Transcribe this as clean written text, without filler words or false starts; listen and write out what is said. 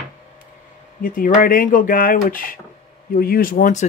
You get the right angle guy, which you'll use once a